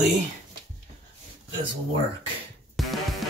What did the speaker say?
This will work.